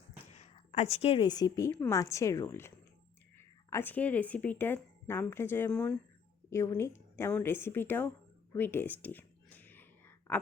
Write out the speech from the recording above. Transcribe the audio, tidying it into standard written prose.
আজকের রেসিপি মাছের রোল। আজকের রেসিপিটার নামটা যেমন ইউনিক, তেমন রেসিপিটাও খুবই টেস্টি।